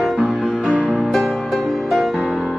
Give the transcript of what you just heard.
(no speech)